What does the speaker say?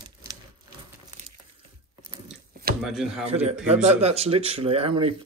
Imagine how many poos. That's literally how many.